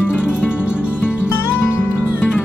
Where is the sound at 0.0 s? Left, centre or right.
Centre.